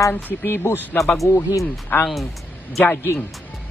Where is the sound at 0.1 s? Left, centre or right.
Left.